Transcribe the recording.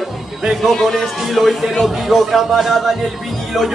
Vengo con estilo y te lo digo, camarada, en el vinilo.